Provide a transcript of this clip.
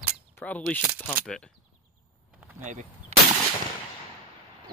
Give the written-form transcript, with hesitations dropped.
Probably should pump it. Maybe.